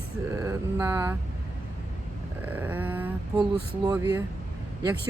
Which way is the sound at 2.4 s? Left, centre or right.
Centre.